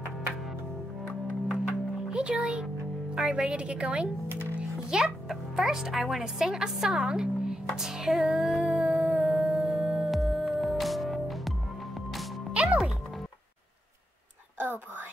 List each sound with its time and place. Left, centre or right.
1.5 s music: centre
3.2 s a woman's voice: centre
4.9 s a woman's voice: centre
8.7 s music: centre
10.1 s music: centre
12.6 s music: centre